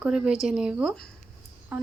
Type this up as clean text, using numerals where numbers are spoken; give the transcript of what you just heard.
করে ভেজে নেব।